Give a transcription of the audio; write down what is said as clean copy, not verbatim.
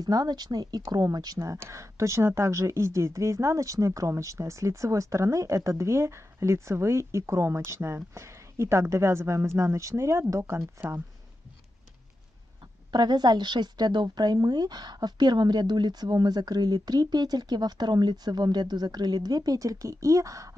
Изнаночные и кромочная. Точно так же и здесь 2 изнаночные и кромочная. С лицевой стороны это 2 лицевые и кромочная. Итак, довязываем изнаночный ряд до конца. Провязали 6 рядов проймы. В первом ряду лицевом мы закрыли 3 петельки, во втором лицевом ряду закрыли 2 петельки и